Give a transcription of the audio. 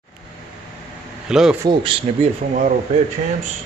Hello folks, Nabil from Auto Repair Champs.